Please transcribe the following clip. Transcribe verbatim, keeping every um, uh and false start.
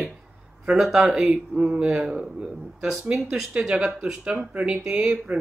প্রণতা এই তস্মিন তুষ্টে জগৎ তুষ্টম প্রণীতে।